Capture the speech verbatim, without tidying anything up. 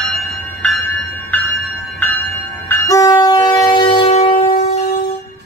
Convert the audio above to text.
(no speech)